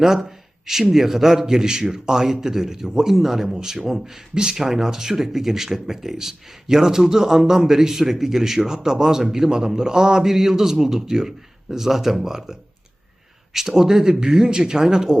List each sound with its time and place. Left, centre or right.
0.0 s a man's voice: centre